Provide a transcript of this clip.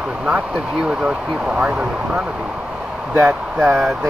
Was not the view of those people arguing in front of me that they